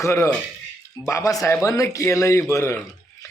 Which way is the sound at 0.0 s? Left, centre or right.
Left.